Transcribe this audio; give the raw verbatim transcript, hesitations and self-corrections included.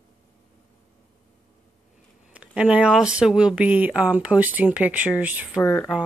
And I also will be um, posting pictures for um,